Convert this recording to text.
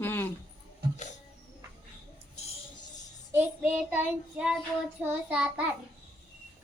1, 2, 3, 4, 5, 6, 7, 8.